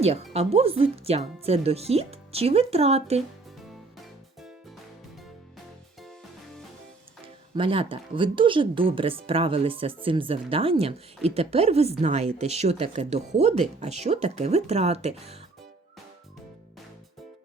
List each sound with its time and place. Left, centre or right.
0.3 s speech: right
3.9 s music: centre
7.5 s speech: centre